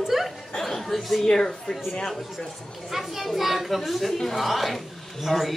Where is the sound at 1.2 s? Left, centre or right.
Centre.